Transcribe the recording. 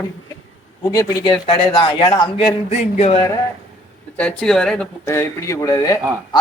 புகை பிடிக்கிற தடை தான். ஏன்னா அங்க இருந்து இங்க வர சர்ச்சுக்கு வர இதை பிடிக்க கூடாது.